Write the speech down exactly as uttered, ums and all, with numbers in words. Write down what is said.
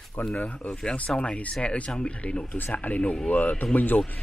Còn ở phía đằng sau này thì xe đã trang bị là đề nổ từ xa, đề nổ thông minh rồi.